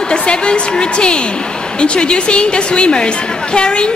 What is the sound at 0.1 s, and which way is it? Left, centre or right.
A woman's voice, left.